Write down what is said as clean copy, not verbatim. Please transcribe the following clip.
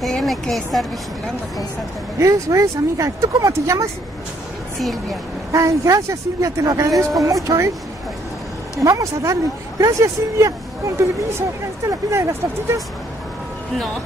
Tiene que estar vigilando constantemente. Eso es, amiga. ¿Tú cómo te llamas? Silvia. Ay, gracias, Silvia, te lo agradezco mucho, ¿eh? Vamos a darle. Gracias, Silvia. Con permiso. Ahí está la fila de las tortillas. No.